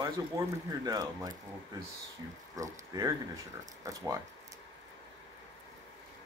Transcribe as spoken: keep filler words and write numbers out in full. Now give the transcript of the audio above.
Why is it warm in here now? I'm like, well, because you broke the air conditioner. That's why.